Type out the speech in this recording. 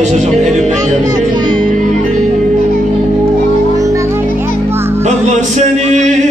Çalışacağım elimden geldiğince. Dağlar seni.